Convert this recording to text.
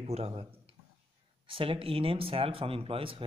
पूरा हुआ है। Select e name sal from employees।